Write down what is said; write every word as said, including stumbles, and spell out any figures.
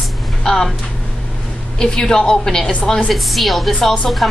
Um, if you don't open it, as long as it's sealed. This also comes